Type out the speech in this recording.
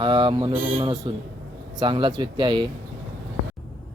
हा मनोरुग्ण नसून चांगलाच व्यक्ती आहे.